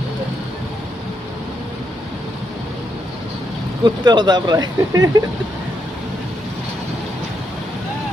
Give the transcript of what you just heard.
কুত্তেও দাবড়ায়।